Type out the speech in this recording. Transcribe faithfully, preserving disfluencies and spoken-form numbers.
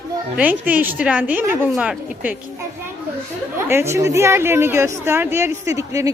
Renk değiştiren değil mi bunlar İpek? Evet, renk değiştiriyor. Evet, şimdi diğerlerini göster. Diğer istediklerini.